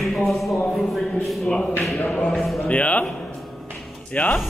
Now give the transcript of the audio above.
Ja? Ja?